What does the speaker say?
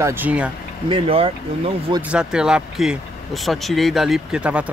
Melhor, eu não vou desatrelar porque eu só tirei dali porque tava.